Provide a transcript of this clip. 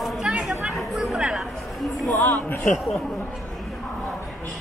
张爱的话你归过来了。我。